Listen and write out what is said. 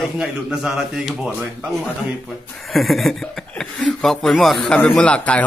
Ngailutna jal a te kibol ve. Bangma dang hi poi. Khok poi mo, khabe mula kai.